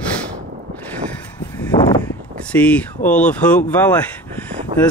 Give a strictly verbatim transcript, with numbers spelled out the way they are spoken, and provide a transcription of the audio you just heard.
See all of Hope Valley. There's